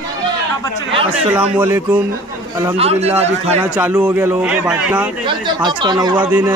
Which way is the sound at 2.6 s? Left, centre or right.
Centre.